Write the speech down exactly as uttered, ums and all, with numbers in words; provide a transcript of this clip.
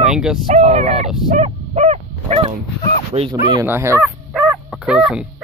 Mangus Coloradus. Um, reason being, I have a cousin.